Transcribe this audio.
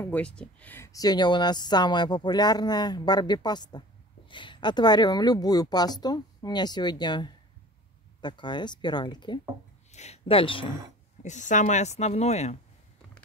В гости. Сегодня у нас самая популярная Барби-паста. Отвариваем любую пасту. У меня сегодня такая, спиральки. Дальше. И самое основное.